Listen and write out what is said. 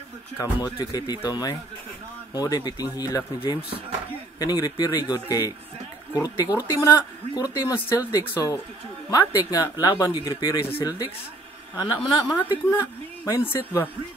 Kamot jud kay Tito May. Mo din piting hilak ni James. Kaning referee god kay kurti-kurti man na, kurti man sa Celtics, so matik nga laban gig referee sa Celtics. Anak man na, matik na. Mindset ba?